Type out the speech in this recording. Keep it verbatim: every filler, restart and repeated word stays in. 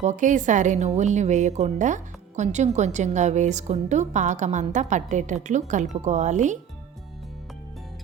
ఒకేసారి నువ్వుల్ని వేయకుండా కొంచెం కొంచెంగా వేసుకుంటూ పాకమంతా పట్టేటట్లు కలుపుకోవాలి.